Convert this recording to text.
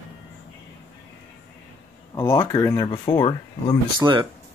A locker in there before, a limited slip.